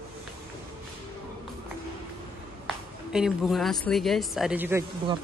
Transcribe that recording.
Ini bunga asli guys, ada juga bunga.